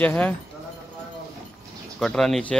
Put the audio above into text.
है कटरा नीचे।